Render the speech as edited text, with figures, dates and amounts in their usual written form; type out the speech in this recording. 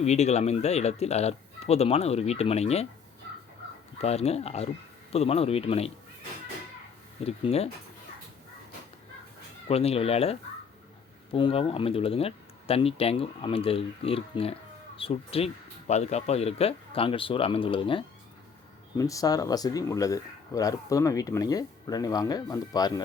வீடுகள் அமைந்த இடத்தில் அற்புதமான ஒரு வீட்டு மனைங்க. பாருங்கள், அற்புதமான ஒரு வீட்டு மனை இருக்குங்க. குழந்தைகள் விளையாட பூங்காவும் அமைந்துள்ளதுங்க. தண்ணி டேங்கும் அமைந்து இருக்குங்க. சுற்றி பாதுகாப்பாக இருக்க காங்கிரீட் சுவர் அமைந்துள்ளதுங்க. மின்சார வசதியும் உள்ளது. ஒரு அற்புதமான வீட்டு மனைங்க. உடனே வாங்க, வந்து பாருங்கள்.